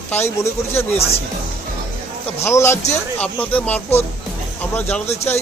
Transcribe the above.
তাই মনে করেছি আমি এসেছি। তা ভালো লাগছে। আপনাদের মারফত আমরা জানাতে চাই।